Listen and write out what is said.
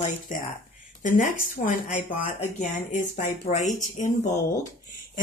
Like that. The next one I bought, again, is by Bright and Bold.